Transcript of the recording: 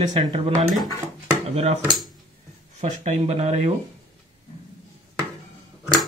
Centre बना लें अगर आप फर्स्ट टाइम बना रहे हो।